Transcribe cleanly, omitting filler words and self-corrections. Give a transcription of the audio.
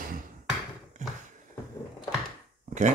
Okay.